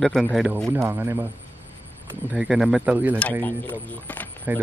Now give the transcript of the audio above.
Đất đang thay đồ quýnh hòn anh em ơi. Thay cây 5m4 với lại thay.